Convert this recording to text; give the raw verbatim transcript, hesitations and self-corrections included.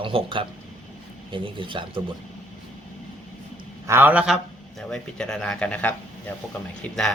หกครับ เห็นนี่คือสามตัวบน เอาละครับเดี๋ยวไว้พิจารณากันนะครับ เดี๋ยวพบกันใหม่คลิปหน้า